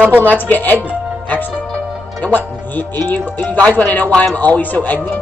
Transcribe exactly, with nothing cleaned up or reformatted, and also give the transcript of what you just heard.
Careful not to get eggly, actually. You know what? You, you, you guys want to know why I'm always so eggly?